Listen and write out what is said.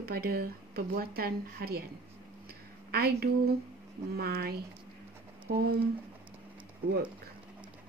Kepada perbuatan harian. I do my homework.